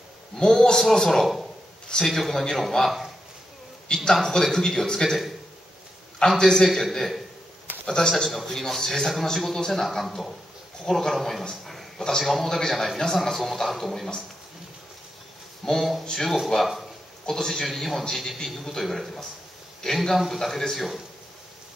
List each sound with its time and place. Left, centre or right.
0.4 s a man's voice: centre
1.2 s speech: centre
2.0 s a man's voice: centre
4.2 s a man's voice: centre
6.1 s a man's voice: centre
7.8 s a man's voice: centre
8.3 s a man's voice: centre
15.6 s speech: centre
17.3 s a man's voice: centre